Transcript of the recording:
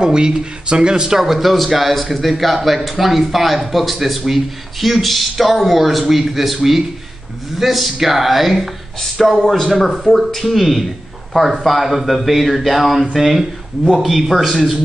Week, so I'm going to start with those guys because they've got like 25 books this week. Huge Star Wars week this week. This guy, Star Wars number 14, part 5 of the Vader Down thing, Wookiee versus